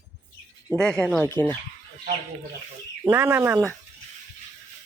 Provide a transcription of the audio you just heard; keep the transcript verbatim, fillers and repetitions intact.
দেখেন হয় কিনা। না না না না।